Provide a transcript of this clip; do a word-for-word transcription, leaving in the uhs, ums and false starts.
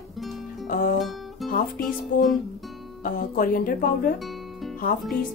Uh, half teaspoon uh, coriander powder, half teaspoon.